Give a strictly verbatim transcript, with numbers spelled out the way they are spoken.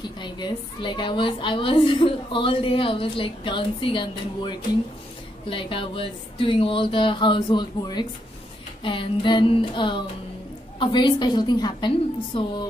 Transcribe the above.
I guess. Like I was, I was all day I was like dancing and then working. Like I was doing all the household works, and then um, a very special thing happened. So.